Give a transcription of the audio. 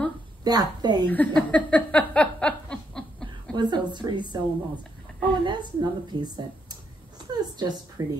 That, thank you. Was those three syllables. Oh, and that's another piece that, this is just pretty.